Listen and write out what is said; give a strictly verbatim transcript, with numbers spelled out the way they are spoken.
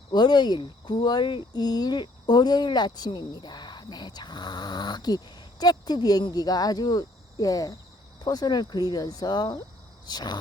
월요일 구월 이일 월요일 아침입니다. 네, 저기 제트 비행기가 아주 예, 포선을 그리면서.